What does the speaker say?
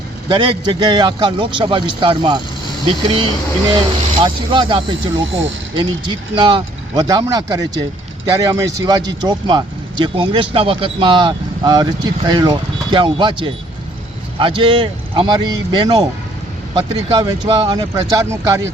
દરેક જગ્યાએ આખા લોકસભા વિસ્તારમાં દીકરીને આશીર્વાદ આપે છે લોકો, એની જીતના વધામણા કરે છે. ત્યારે અમે શિવાજી ચોકમાં, જે કોંગ્રેસના વખતમાં રચિત થયેલો, ત્યાં ઊભા છે. આજે અમારી બહેનો પત્રિકા વેચવા અને પ્રચારનું કાર્ય.